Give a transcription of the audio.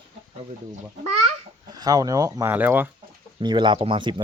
เข้าไปดูบ่ เข้าเนาะมาแล้ววะมีเวลาประมาณ10นา